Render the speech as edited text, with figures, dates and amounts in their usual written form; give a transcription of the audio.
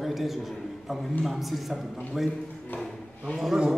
Akaita izvozvo pamwe mimi hamusiri sabhuku panguva ipi.